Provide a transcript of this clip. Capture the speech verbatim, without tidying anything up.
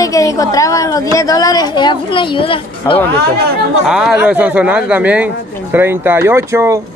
Que encontraban los diez dólares, ella fue una ayuda. ¿A dónde está? Ah, lo de Sonsonate también. treinta y ocho.